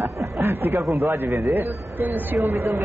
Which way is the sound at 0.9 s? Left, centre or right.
Right.